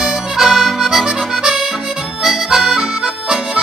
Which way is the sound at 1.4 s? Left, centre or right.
Centre.